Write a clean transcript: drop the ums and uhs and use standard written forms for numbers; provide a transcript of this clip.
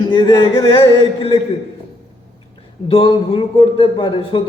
এই কি লিখছে, দল ভুল করতে পারে।